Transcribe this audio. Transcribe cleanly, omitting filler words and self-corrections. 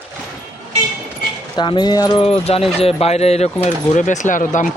তা আমি আরও জানি যে বাইরে এরকমের ঘুরে বেচলে আরও দাম।